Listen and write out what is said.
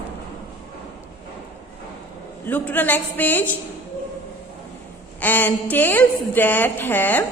Look to the next page. And tails that have